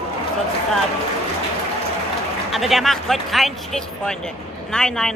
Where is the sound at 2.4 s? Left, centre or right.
Centre.